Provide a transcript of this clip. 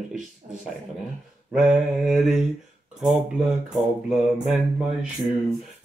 It's the same for now. Ready, cobbler, cobbler, mend my shoe.